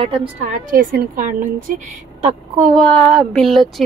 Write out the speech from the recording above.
Start చేసిన కాడ నుంచి తక్కువ బిల్ వచ్చింది.